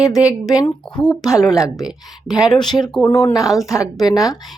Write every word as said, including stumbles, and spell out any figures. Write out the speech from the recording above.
দেখবেন খুব ভালো লাগবে। ঢ্যাঁড়সের কোনো নাল থাকবে না।